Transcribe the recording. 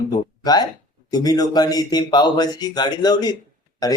काय, तुम्ही लोकांनी इथे पावभाजीची गाडी लावली? अरे.